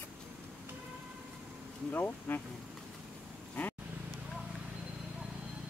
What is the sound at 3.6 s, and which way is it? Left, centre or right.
Vehicle, left.